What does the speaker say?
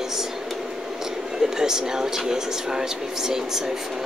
Is, what their personality is as far as we've seen so far.